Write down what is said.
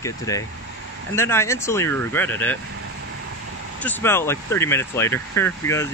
It today. And then I instantly regretted it just about like 30 minutes later because,